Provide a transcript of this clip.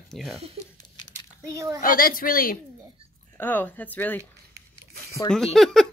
You have. Oh, that's really porky.